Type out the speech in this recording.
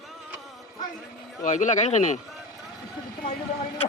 ও, এগুলা লাগাইল কেনে?